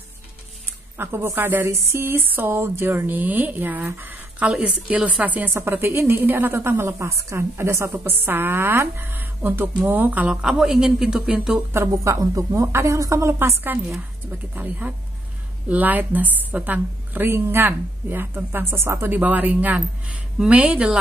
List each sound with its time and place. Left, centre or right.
0.9 s a woman's voice: right; by 11.6 s centre
11.7 s a woman's voice: right; by 21.0 s centre